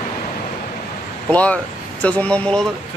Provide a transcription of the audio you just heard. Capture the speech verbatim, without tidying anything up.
Bular necha so'mdan bo'ladi?